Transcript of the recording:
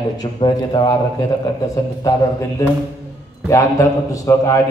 ያለችበት የተባረከ የተቀደሰ እንድታደርግልን የአንተ ቅዱስ ፈቃድ።